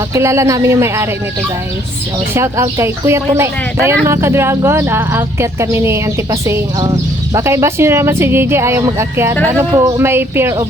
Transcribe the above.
Kilala namin yung may-ari nito, guys. Oh, shout out kay Kuya Tule. Ayan mga ka-dragon, aakyat kami ni Auntie Pasing. Oh, baka i-bash nyo naman si JJ, ayaw mag-akyat. Ano po, may fear of